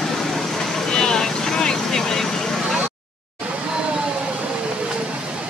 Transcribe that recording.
Yeah, I'm trying too many.